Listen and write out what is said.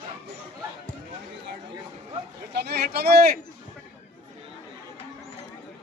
হেটানে।